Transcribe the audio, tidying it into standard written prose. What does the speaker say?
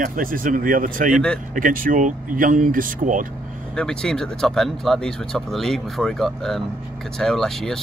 Athleticism of the other team against your younger squad. There'll be teams at the top end, like these were top of the league before it got curtailed last year.